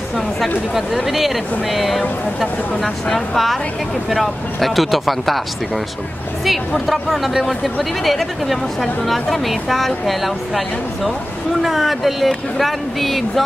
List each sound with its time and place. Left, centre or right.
0.7 s speech: centre
6.9 s speech: centre
11.6 s speech: centre